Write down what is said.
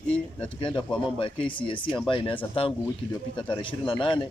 Na tukienda kwa mambo ya KCSE ambayo imeanza tangu wiki iliyopita tarehe 28.